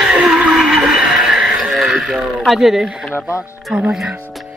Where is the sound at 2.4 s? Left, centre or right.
Centre.